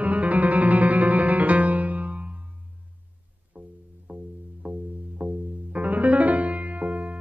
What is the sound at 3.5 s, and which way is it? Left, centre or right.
Music, right.